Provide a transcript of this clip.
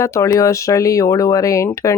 ತೊಳೆಯೋ ಅಷ್ಟರಲ್ಲಿ 7:30 8 ಗಂಟೆ.